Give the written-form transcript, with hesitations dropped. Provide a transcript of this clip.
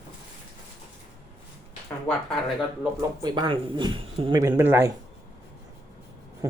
วาดพลาดอะไรก็ลบๆไปบ้าง ไม่เป็นไร